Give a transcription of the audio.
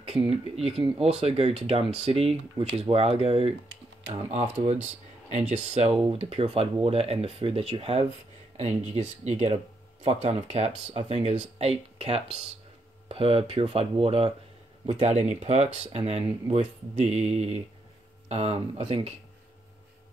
You can also go to Diamond City, which is where I go afterwards, and just sell the purified water and the food that you have, and then you get a fuck ton of caps. I think it's 8 caps per purified water without any perks, and then with the I think